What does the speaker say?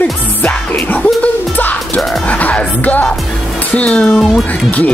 Exactly what the doctor has got to give.